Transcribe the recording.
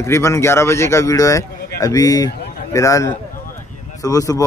तकरीबन 11 बजे का वीडियो है। अभी फ़िलहाल सुबह सुबह।